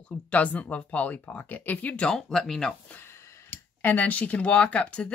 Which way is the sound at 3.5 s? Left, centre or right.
Left.